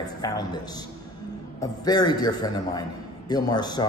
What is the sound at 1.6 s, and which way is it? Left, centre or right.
A man's voice, centre.